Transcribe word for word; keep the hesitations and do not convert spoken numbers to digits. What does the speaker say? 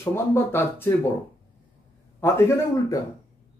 সমান বা তার চেয়ে বড়। আর এখানে উল্টা।